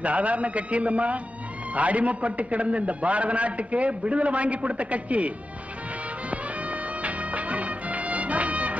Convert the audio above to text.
சாதாரண கட்சி இல்லம்மா, அடிமைப்பட்டு கிடந்த இந்த பாரத நாட்டுக்கே விடுதலை வாங்கி கொடுத்த கட்சி.